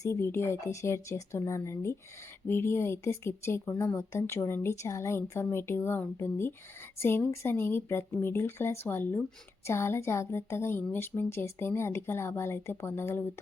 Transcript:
Video అయితే share చేస్తున్నానండి. Video అయితే స్కిప్ చేయకుండా మొత్తం చూడండి, చాలా ఇన్ఫర్మేటివ్గా ఉంటుంది. సేవింగ్స్ అనేవి ప్రతి మిడిల్ క్లాస్ వాళ్ళు చాలా జాగ్రత్తగా ఇన్వెస్ట్మెంట్ చేస్తేనే అధిక లాభాలు అయితే పొందగలుగుతారు.